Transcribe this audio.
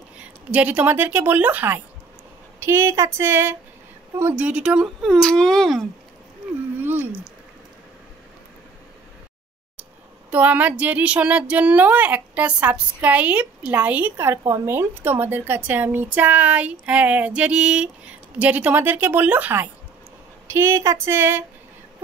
Jerry তোমাদেরকে বললো high, ঠিক আছে। আমার জেরিটা তো আমার জেরি শোনার জন্য একটা সাবস্ক্রাইব, লাইক আর কমেন্ট তোমাদের কাছে আমি চাই। হ্যাঁ, জেরি জেরি তোমাদেরকে বললো হাই, ঠিক আছে।